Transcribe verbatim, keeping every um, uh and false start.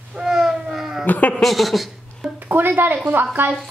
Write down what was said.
これ誰？この赤い服。